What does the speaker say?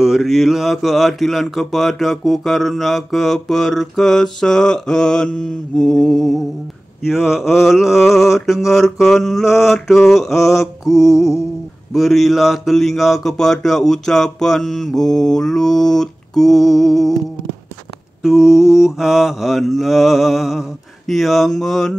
Berilah keadilan kepadaku karena keperkasaanmu. Ya Allah, dengarkanlah doaku. Berilah telinga kepada ucapan mulutku. Tuhanlah yang